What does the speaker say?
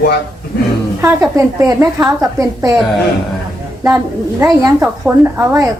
พระก็เป็นเปรตแม่ขาวก็เป็นเปรต แล้วได้หยังก็ค้นเอาไว้